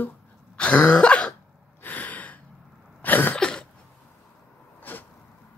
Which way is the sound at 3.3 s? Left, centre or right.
Centre.